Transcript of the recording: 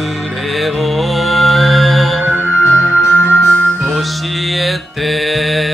れを教えて。